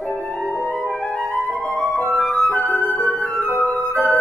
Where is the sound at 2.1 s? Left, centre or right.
Centre.